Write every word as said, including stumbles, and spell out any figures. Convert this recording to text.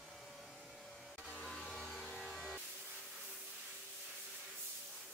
(no speech)